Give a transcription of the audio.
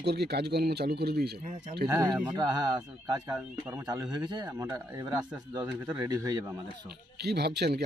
কি কাজকর্ম চালু করে দিয়েছে? হ্যাঁ, মোটা হ্যাঁ, কাজ কর্ম চালু হয়ে গেছে। মোটা এবারে আস্তে আস্তে 10 দিনের ভিতরে রেডি হয়ে যাবে আমাদের সব। কি ভাবছেন কি?